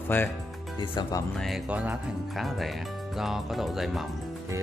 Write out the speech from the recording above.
Phê. Thì sản phẩm này có giá thành khá rẻ do có độ dày mỏng. Thì